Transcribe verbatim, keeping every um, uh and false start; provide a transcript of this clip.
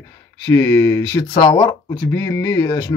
شي شي تصاور وتبين لي شنو.